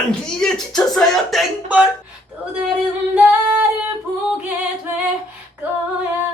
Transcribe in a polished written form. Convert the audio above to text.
이제 지쳤어요 땡벌. 또 다른 나를 보게 될 거야.